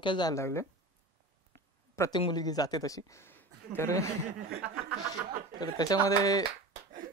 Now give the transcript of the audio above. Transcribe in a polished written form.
जायला लागले. प्रत्येक मुलगी जाते तशी. तर त्याच्यामध्ये.